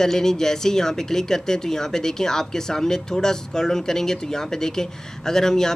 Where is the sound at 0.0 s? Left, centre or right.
Centre.